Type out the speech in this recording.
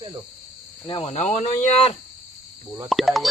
અને મનાવવાનો યાર. બોલો જ ખરા.